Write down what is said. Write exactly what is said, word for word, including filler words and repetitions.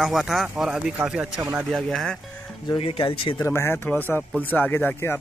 हुआ था और अभी काफ़ी अच्छा बना दिया गया है, जो कि क्यारी क्षेत्र में है। थोड़ा सा पुल से आगे जाके आप।